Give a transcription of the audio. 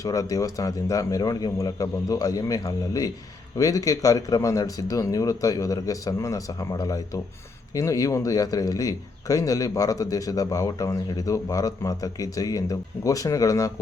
ದೇವಸ್ಥಾನದಿಂದ ಮೆರವಣಿಗೆ ಮೂಲಕ ಬಂದು ಐಎಂಎ ಹಾಲ್ನಲ್ಲಿ ವೇದಿಕೆ ಕಾರ್ಯಕ್ರಮ ನಡೆಸಿದ್ದು, ನಿವೃತ್ತ ಯೋಧರಿಗೆ ಸನ್ಮಾನ ಸಹ ಮಾಡಲಾಯಿತು. ಇನ್ನು ಈ ಒಂದು ಯಾತ್ರೆಯಲ್ಲಿ ಕೈನಲ್ಲಿ ಭಾರತ ದೇಶದ ಬಾವುಟವನ್ನು ಹಿಡಿದು ಭಾರತ್ ಮಾತಾ ಕಿ ಜೈ ಎಂದು ಘೋಷಣೆಗಳನ್ನು.